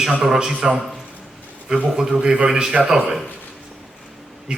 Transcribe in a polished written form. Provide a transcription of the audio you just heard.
Rocznicą wybuchu II wojny światowej.